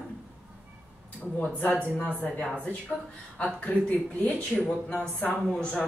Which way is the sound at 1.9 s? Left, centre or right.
Left.